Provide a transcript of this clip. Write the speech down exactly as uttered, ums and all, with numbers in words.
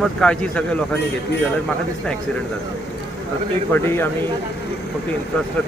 काळजी सगळ्या लोकांनी घेतली जाल्यार म्हाका दिसना एक्सिडंट जाता. प्रत्येक फावटी आमी फक्त इन्फ्रास्ट्रक्चर.